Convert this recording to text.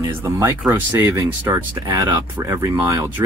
Is the micro savings starts to add up for every mile driven.